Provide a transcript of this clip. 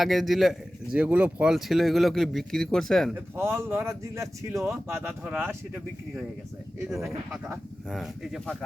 আগে দিলে যেগুলো ফল ছিল এগুলো কি বিক্রি করছেন? ফল ধরা যেগুলা ছিল, বাধা ধরা, সেটা বিক্রি হয়ে গেছে। এই যে দেখেন ফাঁকা। হ্যাঁ। এই যে ফাঁকা।